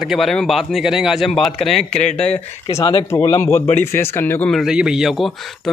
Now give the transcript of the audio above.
के बारे में बात नहीं करेंगे, आज हम बात करेंगे क्रेटा के साथ एक प्रॉब्लम बहुत बड़ी फेस करने को मिल रही है भैया को। तो।